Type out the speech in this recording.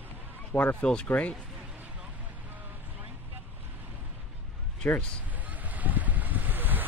Water feels great. Cheers.